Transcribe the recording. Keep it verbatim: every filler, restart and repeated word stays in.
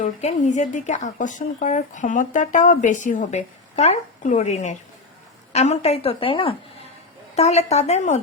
জোড়কে নিজের দিকে আকর্ষণ করার ক্ষমতাটাও বেশি হবে। কার? ক্লোরিনের। এমনটাই তো, তাই না? তাহলে তাদের মধ্যে।